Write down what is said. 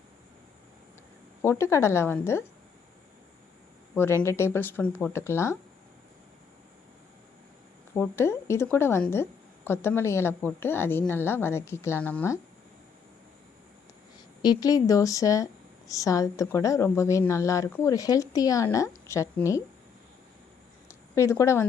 பொட்டுக்கடலை வந்து ஒரு 2 டேபிள் ஸ்பூன் போட்டுக்கலாம். போட்டு இது கூட வந்து கொத்தமல்லி இலை போட்டு அதையும் நல்லா வதக்கிக்கலாம். நம்ம இட்லி, தோசை, சாதத்து கூட ரொம்பவே நல்லாயிருக்கும். ஒரு ஹெல்த்தியான சட்னி. இப்போ இது கூட வந்து.